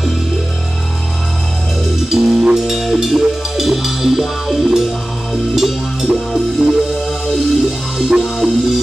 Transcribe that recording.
(no speech)